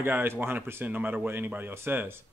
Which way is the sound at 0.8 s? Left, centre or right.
Right.